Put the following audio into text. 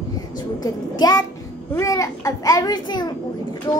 So we can get rid of everything we don't.